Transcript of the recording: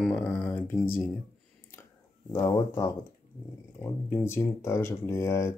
Бензине. Да, вот так вот. Вот бензин также влияет.